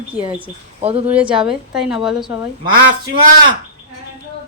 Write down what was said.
কি আছে, অত দূরে যাবে, তাই না বলো সবাই? মা আসছি মা।